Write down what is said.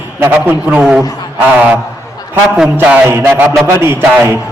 นะครับคุณครู ภาคภูมิใจนะครับแล้วก็ดีใจ